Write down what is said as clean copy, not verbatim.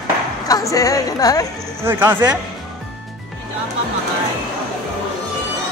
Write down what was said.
完成じゃない？うん、完成。アンパンマン、はい。